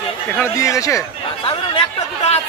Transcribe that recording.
এখানে দিয়ে গেছে? সাধারণ একটা দুটো আছে।